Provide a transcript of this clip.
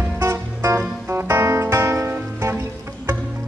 (no speech)